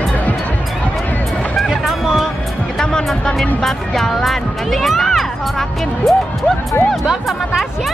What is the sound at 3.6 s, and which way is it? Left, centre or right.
Speech, centre.